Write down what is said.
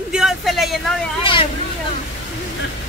Dios, se le llenó de agua el río.